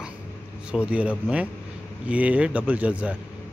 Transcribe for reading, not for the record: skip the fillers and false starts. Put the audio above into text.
Saudi अरब में ये double जज्जा है।